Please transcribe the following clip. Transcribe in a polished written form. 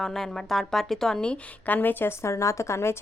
ఉన్నాయన్నమాట. థర్డ్ పార్టీతో అన్నీ కన్వే చేస్తున్నాడు, నాతో కన్వే.